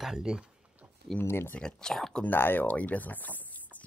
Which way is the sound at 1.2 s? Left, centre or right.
Left.